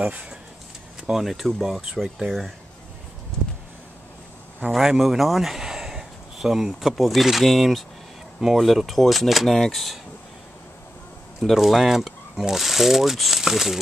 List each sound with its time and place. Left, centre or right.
0.0 s speech: right
1.1 s speech: centre
4.6 s speech: centre
11.5 s speech: centre